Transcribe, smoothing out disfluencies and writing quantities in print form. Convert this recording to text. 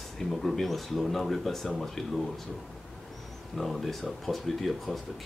Hemoglobin was low, now red blood cell must be low also. Now there's a possibility, of course, the